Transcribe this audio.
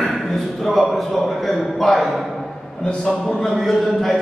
એટલે સૂત્ર વાપરીશું આપણે કયું? પાઈ. અને સંપૂર્ણ વિયોજન થાય.